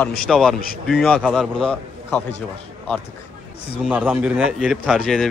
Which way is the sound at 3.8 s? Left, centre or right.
Centre.